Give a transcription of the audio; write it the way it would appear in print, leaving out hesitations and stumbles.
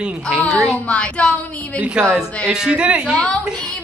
Hangry. Oh my, don't even go there. Because if she didn't eat, Don't